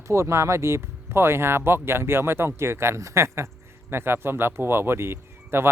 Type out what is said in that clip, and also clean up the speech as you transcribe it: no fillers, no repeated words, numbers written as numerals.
พูดมาไม่ดีพ่อเฮฮาบล็อกอย่างเดียวไม่ต้องเจอกัน นะครับสำหรับผู้เว่าบ่ดี แต่ว่า